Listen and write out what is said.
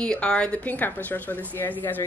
We are the Pink Campus Reps for this year, as you guys already